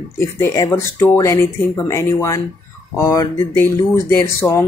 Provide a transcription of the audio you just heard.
If they ever stole anything from anyone, or did they lose their song.